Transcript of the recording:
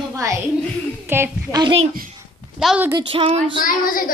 Bye. Okay, I think that was a good challenge. Mine was a good.